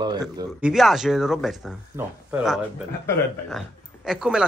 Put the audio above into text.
Vi piace, Roberta? No, però è bella. Però è bella. E come la